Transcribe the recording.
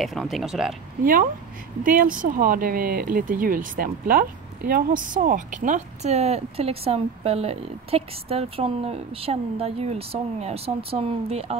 Är för någonting och sådär. Ja, dels så har vi lite julstämplar. Jag har saknat till exempel texter från kända julsånger, sånt som vi